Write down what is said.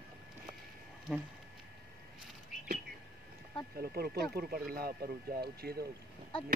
چلو، پروں، پروں، پروں پٹ لا، پروں جا اچی ہے تو۔